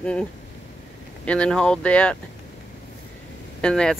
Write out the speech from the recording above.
And then hold that, and that's